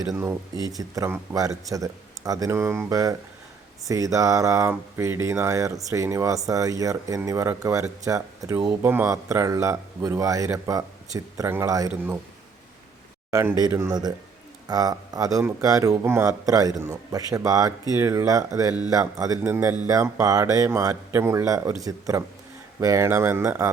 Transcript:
ഈ ചിത്രം വരച്ചത്. അതിനു മുമ്പ് Sitaram, PD Nair, Srinivasa Iyer എന്നിവരൊക്കെ വരച്ച രൂപം മാത്രമുള്ള ഗുരുവായൂരപ്പ ചിത്രങ്ങളായിരുന്നു കണ്ടിരുന്നത്. അതൊക്കെ ആ രൂപം മാത്രമായിരുന്നു. പക്ഷെ ബാക്കിയുള്ള അതെല്ലാം അതിൽ നിന്നെല്ലാം പാടെ മാറ്റമുള്ള ഒരു ചിത്രം വേണമെന്ന്.